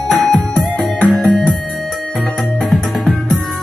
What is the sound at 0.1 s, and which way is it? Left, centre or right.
Music, centre.